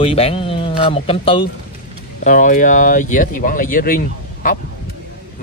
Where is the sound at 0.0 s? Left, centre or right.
Centre.